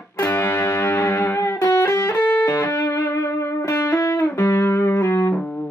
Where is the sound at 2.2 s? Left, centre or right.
Left.